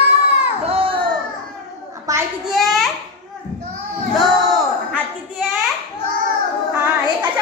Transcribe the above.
दोन. पाय किती आहे? दोन. हात किती आहे? हा, हे कशा?